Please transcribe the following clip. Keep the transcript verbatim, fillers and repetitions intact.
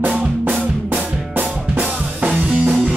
One, two, three, four, five.